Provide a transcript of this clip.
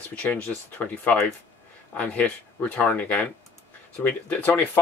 We change this to 25 and hit return again. So it's only a